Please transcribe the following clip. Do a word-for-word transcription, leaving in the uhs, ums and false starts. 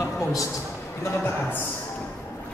Topmost, pinakataas.